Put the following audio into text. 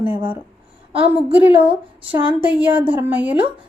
ఆ ముగ్గురిలో శాంతయ్య, ధర్మయ్యలు